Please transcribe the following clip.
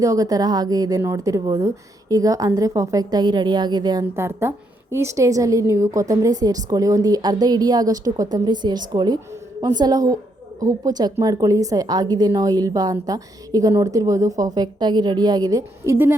ಹೋಗೋ ಥರ ಹಾಗೆ ಇದೆ, ನೋಡ್ತಿರ್ಬೋದು. ಈಗ ಅಂದರೆ ಪರ್ಫೆಕ್ಟಾಗಿ ರೆಡಿಯಾಗಿದೆ ಅಂತ ಅರ್ಥ. ಈ ಸ್ಟೇಜಲ್ಲಿ ನೀವು ಕೊತ್ತಂಬರಿ ಸೇರಿಸ್ಕೊಳ್ಳಿ, ಒಂದು ಅರ್ಧ ಇಡೀ ಆಗೋಷ್ಟು ಕೊತ್ತಂಬರಿ ಸೇರಿಸ್ಕೊಳ್ಳಿ. ಒಂದು ಸಲ ಉಪ್ಪು ಚೆಕ್ ಮಾಡ್ಕೊಳ್ಳಿ, ಆಗಿದೆನೋ ಇಲ್ವಾ ಅಂತ. ಈಗ ನೋಡ್ತಿರ್ಬೋದು, ಪರ್ಫೆಕ್ಟಾಗಿ ರೆಡಿಯಾಗಿದೆ. ಇದನ್ನು.